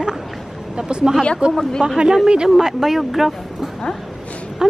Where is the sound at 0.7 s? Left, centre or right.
Right.